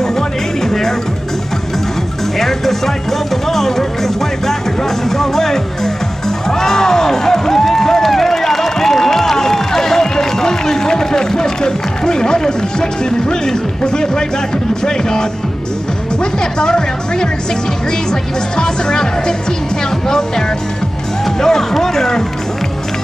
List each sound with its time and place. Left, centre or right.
0.7 s music: centre
2.3 s music: centre
13.3 s speech: left
18.6 s speech: left